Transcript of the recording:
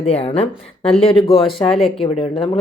ാണ്. നല്ലൊരു ഗോശാലയൊക്കെ ഇവിടെയുണ്ട്. നമ്മൾ.